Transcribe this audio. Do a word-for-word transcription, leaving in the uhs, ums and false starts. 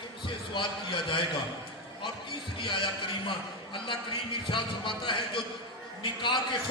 तुमसे सवाल किया जाएगा। और तीसरी आया करीमा, अल्लाह करीम इरशाद फरमाता है जो निकाह के।